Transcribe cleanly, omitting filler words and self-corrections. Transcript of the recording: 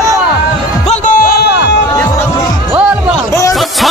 बोल।